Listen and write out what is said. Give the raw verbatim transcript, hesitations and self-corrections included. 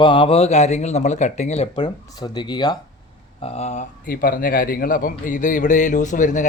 അപ്പോൾ ആ വക കാര്യങ്ങൾ നമ്മൾ കട്ടിങ്ങിൽ എപ്പോഴും ശ്രദ്ധിക്കുക, ഈ പറഞ്ഞ കാര്യങ്ങൾ. അപ്പം ഇത് ഇവിടെ ലൂസ് വരുന്ന.